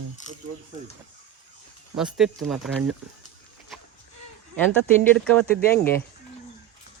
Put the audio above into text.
ಮಸ್ತಿತ್ತು ಮಾತ್ರ ಹಣ್ಣು. ಎಂತ ತಿಂಡಿ ಹಿಡ್ಕೊ ಬತ್ತಿದ್ದೆ ಹೆಂಗೆ?